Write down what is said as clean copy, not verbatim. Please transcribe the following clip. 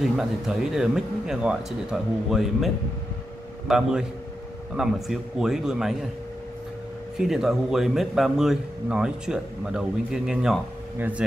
Thì bạn thể thấy đây là mic nghe gọi trên điện thoại Huawei Mate 30, nó nằm ở phía cuối đuôi máy này. Khi điện thoại Huawei Mate 30 nói chuyện mà đầu bên kia nghe nhỏ, nghe rè.